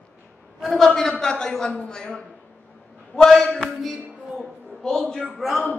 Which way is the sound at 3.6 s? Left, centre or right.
Centre.